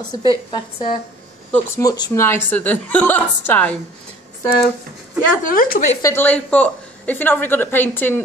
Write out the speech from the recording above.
That's a bit better. Looks much nicer than the last time. So yeah, they're a little bit fiddly, but if you're not very good at painting,